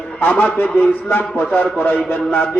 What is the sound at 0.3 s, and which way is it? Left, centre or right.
A man's voice, left.